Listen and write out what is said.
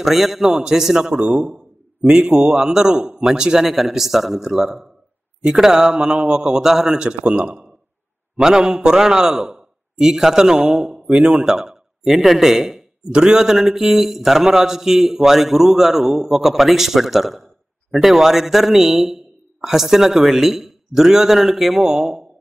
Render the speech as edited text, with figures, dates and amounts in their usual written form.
ప్రయత్నం చేసినప్పుడు మీకు అందరూ మంచిగానే కనిపిస్తారు మిత్రులారా. ఇక్కడ మనం ఒక ఉదాహరణ చెప్పుకుందాం. మనం పురాణాలలో ఈ కథను విని ఉంటాం. ఏంటంటే దుర్యోధనునికి ధర్మరాజుకి వారి గురువు గారు ఒక పరీక్ష పెడతారు. అంటే వారిద్దరినీ హస్తినకు వెళ్ళి దుర్యోధనునికేమో